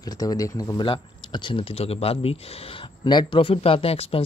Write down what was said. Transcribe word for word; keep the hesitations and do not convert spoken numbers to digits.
गिरते हुए देखने को मिला अच्छे नतीजों के बाद भी। नेट प्रॉफिट पे आते हैं, एक्सपेंस।